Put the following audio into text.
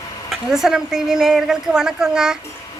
நிதர்சனம் டிவி நேயர்களுக்கு வணக்கங்க.